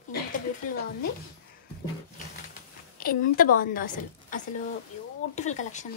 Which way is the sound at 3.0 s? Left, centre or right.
Left.